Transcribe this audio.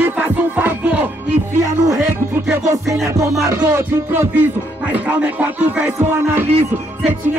Faça um favor, enfia no rego, porque você não é domador de improviso. Mas calma, é quatro versos, eu analiso. Cê tinha